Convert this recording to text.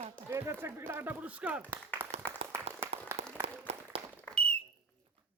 পেয়ে যাচ্ছে এক প্যাকেট আটা পুরস্কার।